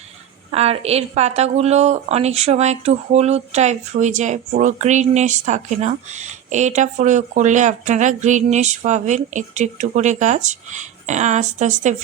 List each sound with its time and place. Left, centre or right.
0.5 s speech: right